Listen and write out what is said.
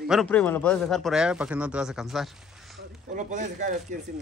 Bueno, primo, lo puedes dejar por allá para que no te vas a cansar. O lo puedes dejar aquí encima.